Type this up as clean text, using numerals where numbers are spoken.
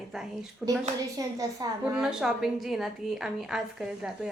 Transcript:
आहे. पूर्ण डेकोरेशनचा सामान. पूर्ण शॉपिंग जी आहे ना, ती आम्ही आज करायला जातोय.